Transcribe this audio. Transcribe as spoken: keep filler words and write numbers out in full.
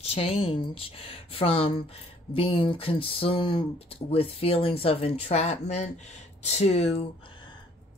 Change from being consumed with feelings of entrapment to